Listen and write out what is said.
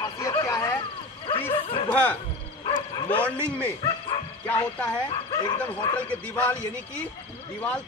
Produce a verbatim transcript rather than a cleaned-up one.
खासियत क्या है कि सुबह मॉर्निंग में क्या होता है, एकदम होटल के दीवार यानी कि दीवार।